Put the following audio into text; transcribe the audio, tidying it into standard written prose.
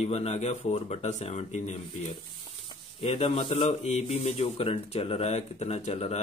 I1 आ गया 4/17 ampere. ਇਹਦਾ मतलब AB में जो करंट चल रहा है, कितना चल रहा।